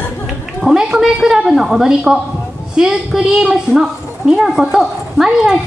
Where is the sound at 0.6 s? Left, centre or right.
Centre.